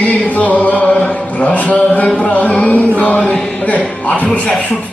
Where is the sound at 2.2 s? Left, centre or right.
Left.